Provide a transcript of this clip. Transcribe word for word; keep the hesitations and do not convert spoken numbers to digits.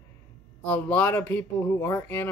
A lot of people who aren't anime.